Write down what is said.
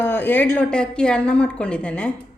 2 ಲೋಟ ಅಕ್ಕಿ ಅನ್ನ ಮಾಡ್ಕೊಂಡಿದ್ದೇನೆ.